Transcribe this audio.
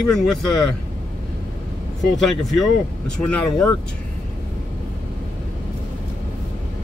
Even with a full tank of fuel, this would not have worked.